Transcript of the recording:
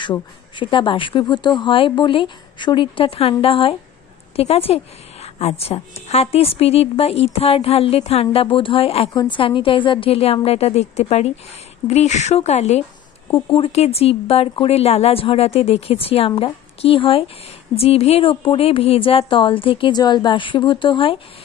সেটা বাষ্পীভূত হয় বলে শরীরটা ঠান্ডা হয়, ঠিক আছে। আচ্ছা, হাতে স্পিরিট বা ইথার ঢাললে ঠান্ডা বোধ হয়, এখন স্যানিটাইজার ঢেলে আমরা এটা দেখতে পারি। গ্রীষ্মকালে কুকুরকে জিভ বার করে লালা ঝরাতে দেখেছি আমরা। কি হয়? জিভের ওপরে ভেজা তল থেকে জল বাষ্পীভূত হয়।